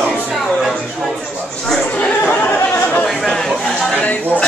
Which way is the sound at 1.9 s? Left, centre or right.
Left.